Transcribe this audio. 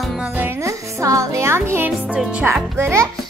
Almalarını sağlayan hamster çarkları.